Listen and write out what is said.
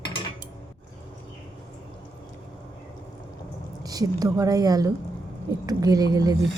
সিদ্ধ করাই আলু একটু গেলে গেলে দিচ্ছি।